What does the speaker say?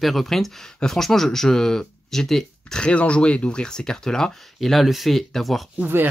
Reprint. Franchement, j'étais très enjoué d'ouvrir ces cartes-là. Et là, le fait d'avoir ouvert